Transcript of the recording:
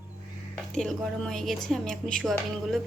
তেল গরম হয়ে গেছে, আমি এখন সোয়াবিনগুলো।